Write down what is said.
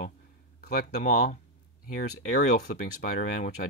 Collect them all. Here's Aerial Flipping Spider-Man, which I